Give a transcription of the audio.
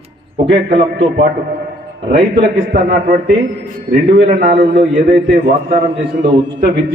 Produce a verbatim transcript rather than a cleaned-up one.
ఒకే కలంతో పాటు రైతులకు ఇస్తున్నటువంటి రెండు వేల నాలుగులో ఏదైతే వాగ్దానం చేసిందో ఉచిత విద్యుత్.